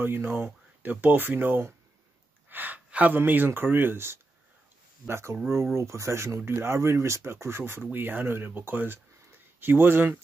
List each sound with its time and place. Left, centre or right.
0.0 s speech: right